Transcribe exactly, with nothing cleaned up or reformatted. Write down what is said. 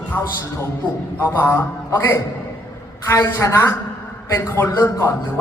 刀石头布，好不好？ โอเค ใครชนะเป็นคนเริ่มก่อนหรือว่า